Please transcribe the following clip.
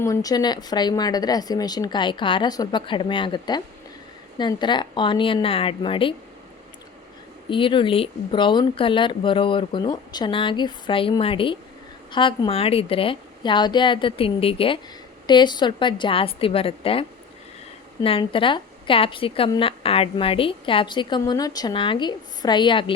ಮುಂಚೆನೇ ಫ್ರೈ ಮಾಡಿದ್ರೆ ಹಸಿಮೆಣ್ಸಿನ್ಕಾಯಿ ಖಾರ ಸ್ವಲ್ಪ ಕಡಿಮೆ ಆಗುತ್ತೆ. ನಂತರ ಆನಿಯನ್ನ ಆ್ಯಡ್ ಮಾಡಿ ಈರುಳ್ಳಿ ಬ್ರೌನ್ ಕಲರ್ ಬರೋವರೆಗೂ ಚೆನ್ನಾಗಿ ಫ್ರೈ ಮಾಡಿ. ಹಾಗೆ ಮಾಡಿದರೆ ಯಾವುದೇ ಆದ ತಿಂಡಿಗೆ ಟೇಸ್ಟ್ ಸ್ವಲ್ಪ ಜಾಸ್ತಿ ಬರುತ್ತೆ. ನಂತರ ಕ್ಯಾಪ್ಸಿಕಮ್ನ ಆ್ಯಡ್ ಮಾಡಿ, ಕ್ಯಾಪ್ಸಿಕಮ್ಮನ್ನು ಚೆನ್ನಾಗಿ ಫ್ರೈ ಆಗಲಿ.